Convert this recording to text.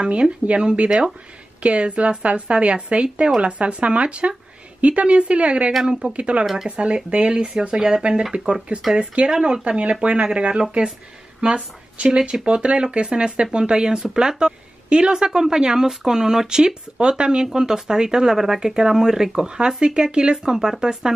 También ya en un video, que es la salsa de aceite o la salsa macha. Y también si le agregan un poquito, la verdad que sale delicioso. Ya depende del picor que ustedes quieran, o también le pueden agregar lo que es más chile chipotle, lo que es en este punto ahí en su plato. Y los acompañamos con unos chips o también con tostaditas, la verdad que queda muy rico. Así que aquí les comparto esta.